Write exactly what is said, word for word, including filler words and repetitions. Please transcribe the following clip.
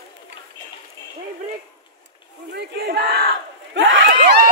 Hey, break! Break!